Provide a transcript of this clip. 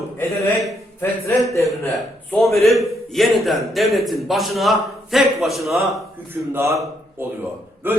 Ederek Fetret devrine son verip yeniden devletin başına tek başına hükümdar oluyor. Böyle.